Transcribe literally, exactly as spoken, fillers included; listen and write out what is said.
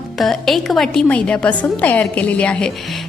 फक्त एक वाटी मैद्यापासून तयार केलेली आहे.